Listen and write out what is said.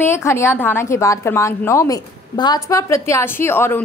में खनियाधाना के वार्ड क्रमांक 9 में भाजपा प्रत्याशी और